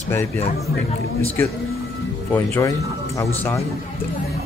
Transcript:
Baby, I think it's good for enjoying outside.